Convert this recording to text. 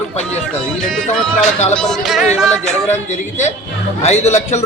పనిచేస్తుంది. ఈ 2 సంవత్సరాల కాల పరిమితిలో ఏమైనా జరగడం జరిగితే 5 లక్షల.